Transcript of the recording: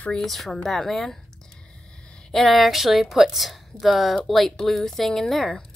Freeze from Batman. And I actually put the light blue thing in there.